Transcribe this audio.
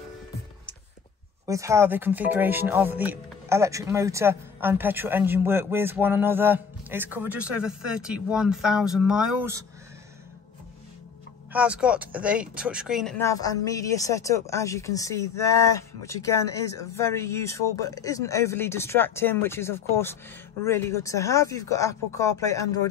With how the configuration of the electric motor and petrol engine work with one another. It's covered just over 31,000 miles. Has got the touchscreen nav and media setup, as you can see there, which again is very useful but isn't overly distracting, which is of course really good to have. You've got Apple CarPlay, Android